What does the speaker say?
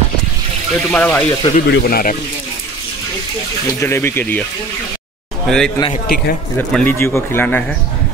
ये तुम्हारा भाई है, फिर भी वीडियो बना रहा है जलेबी के लिए। मेरा इतना हेक्टिक है, इधर पंडित जी को खिलाना है।